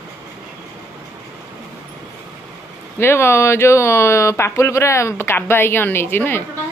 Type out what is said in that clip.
ଯୋଉ ପାପୁଲ ପୁରା କାବା ହେଇକି ଅନେଇଛି ନୁହେଁ।